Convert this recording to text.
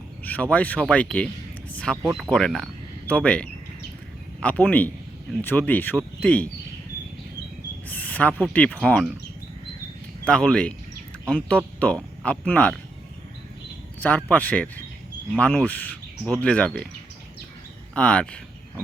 সবাই সবাইকে সাপোর্ট করে না, তবে আপনি যদি সত্যিই সাপোর্টিভ হন, তাহলে অন্তত আপনার চারপাশের মানুষ বদলে যাবে। আর।